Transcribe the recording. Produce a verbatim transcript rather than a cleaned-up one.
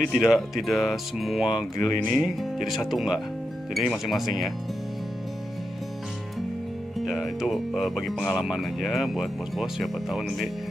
Jadi tidak tidak semua grill ini jadi satu, enggak. Jadi masing-masing ya. Ya itu eh, bagi pengalaman aja buat bos-bos, siapa tahu nanti.